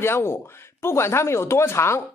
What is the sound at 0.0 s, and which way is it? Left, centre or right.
A man's voice, left.